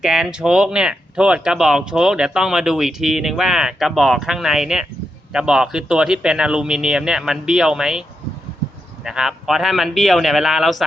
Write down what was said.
แกนโช้คเนี่ยโทษกระบอกโช้คเดี๋ยวต้องมาดูอีกทีนึงว่ากระบอกข้างในเนี่ยกระบอกคือตัวที่เป็นอลูมิเนียมเนี่ยมันเบี้ยวไหม นะครับเพราะถ้ามันเบี้ยวเนี่ยเวลาเราใส่